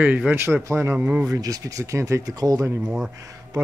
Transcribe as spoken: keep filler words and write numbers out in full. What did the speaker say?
Eventually I plan on moving just because I can't take the cold anymore. But